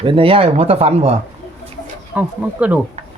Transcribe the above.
เป็นไงยายหัวตะฝันบ่ เอ้ามันก็ดู